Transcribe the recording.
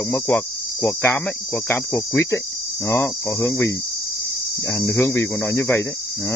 Mà quả cam ấy, quả cam, quả quýt ấy, nó có hương vị, hương vị của nó như vậy đấy. Đó.